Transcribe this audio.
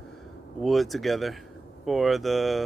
wood together for the